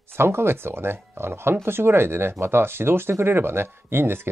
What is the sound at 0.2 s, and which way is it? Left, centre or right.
Speech, right.